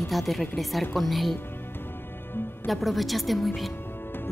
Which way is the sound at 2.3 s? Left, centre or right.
Left.